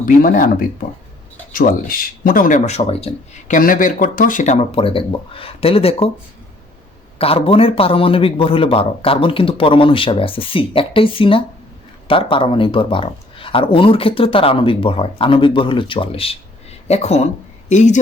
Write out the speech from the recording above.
B মানে আণবিক ভর 44, মোটামুটি আমরা সবাই জানি। কেমনে বের করতে হয় সেটা আমরা পরে দেখব। তাহলে দেখো, কার্বনের পারমাণবিক ভর হলো 12, কার্বন কিন্তু পরমাণু হিসাবে আছে, সি একটাই সি না, তার পারমাণবিক ভর 12। আর অণুর ক্ষেত্রে তার আণবিক ভর হয়, আণবিক ভর হলো 44। এখন এই যে